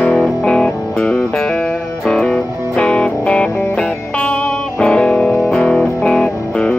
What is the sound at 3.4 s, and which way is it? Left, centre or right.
Music, left.